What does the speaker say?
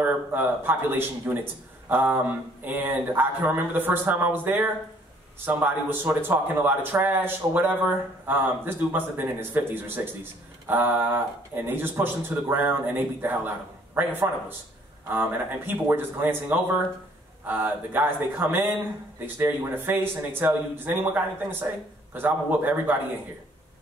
Population unit. And I can remember the first time I was there, somebody was sort of talking a lot of trash or whatever. This dude must have been in his 50s or 60s. And they just pushed him to the ground and they beat the hell out of him right in front of us. And people were just glancing over. The guys, they come in, they stare you in the face and they tell you, does anyone got anything to say? Because I will whoop everybody in here.